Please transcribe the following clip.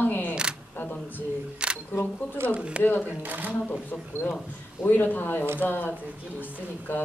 라든지 뭐 그런 코드가 문제가 되는 건 하나도 없었고요. 오히려 다 여자들끼리 있으니까.